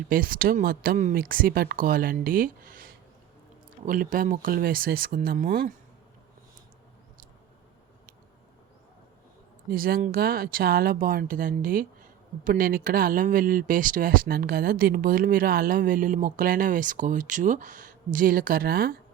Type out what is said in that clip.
Paste మొత్తం mixie పట్టుకోవాలండి. ఉల్లిపాయ ముక్కలు వేసేసుకుందాము. నిజంగా చాలా బాగుంటుందండి. ఇప్పుడు నేను ఇక్కడ అల్లం వెల్లుల్లి పేస్ట్ వేస్తున్నాను కదా, దీని బదులు మీరు అల్లం వెల్లుల్లి ముక్కలైనా వేసుకోవచ్చు. జీలకర్ర.